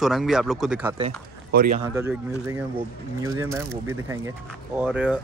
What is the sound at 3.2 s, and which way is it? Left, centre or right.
Speech, centre.